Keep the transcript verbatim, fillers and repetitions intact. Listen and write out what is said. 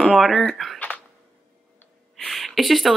Water. It's just a